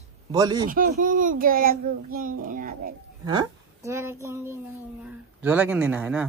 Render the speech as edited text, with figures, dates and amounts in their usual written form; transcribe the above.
भोलि। झोला किन्दिन। हँ? झोला किन्दिन होइन। झोला किन्दिन होइन?